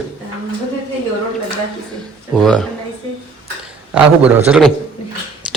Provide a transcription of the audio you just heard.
બધું થઈ ગયું, રોટલા જ બાકી છે. વાહ. બનાવી છે. આ શું બનાવો, ચટણી?